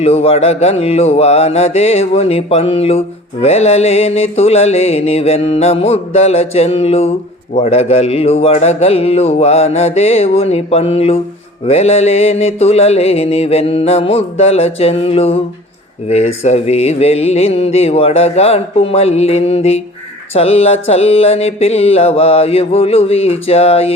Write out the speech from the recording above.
వడగన్లు వానదేవుని పండ్లు, వెలలేని తులలేని వెన్న ముద్దల చెన్లు. వడగల్లు వడగల్లు వానదేవుని పండ్లు, వెలలేని తులలేని వెన్న ముద్దల చెన్లు. వేసవి వెళ్ళింది వడగాడ్పు మళ్ళింది, చల్ల చల్లని పిల్ల వాయువులు వీచాయి.